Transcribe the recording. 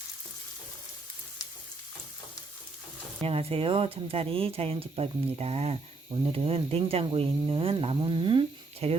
안녕하세요. 참다리 자연집밥입니다. 오늘은 냉장고에 있는 남은 재료.